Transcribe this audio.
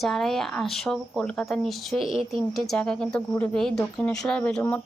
যারাই আসো কলকাতা নিশ্চয়ই এই তিনটে জায়গা কিন্তু ঘুরবেই, দক্ষিণেশ্বর আর বেলুড় মঠ।